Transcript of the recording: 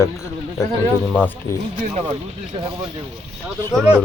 এখন তিনি মাছটি সুন্দর।